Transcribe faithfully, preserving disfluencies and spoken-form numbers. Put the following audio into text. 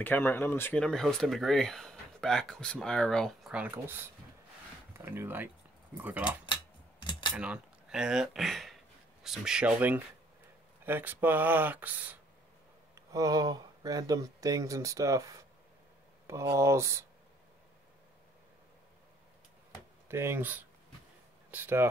The camera and I'm on the screen. I'm your host, Emmett Gray, back with some I R L Chronicles. Got a new light. You can click it off and on. Uh, some shelving. Xbox. Oh, random things and stuff. Balls. Things. Stuff.